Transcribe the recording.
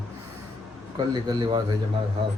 કલ્લી કલ્લી વાળ થઈ જાય મારે સાવ.